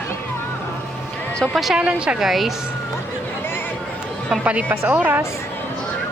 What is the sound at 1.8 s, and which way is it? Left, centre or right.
Speech, centre.